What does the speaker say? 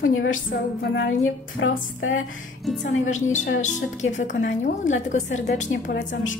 Ponieważ są banalnie proste i co najważniejsze szybkie w wykonaniu, dlatego serdecznie polecam.